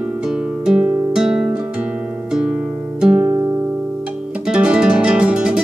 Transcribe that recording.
(no speech)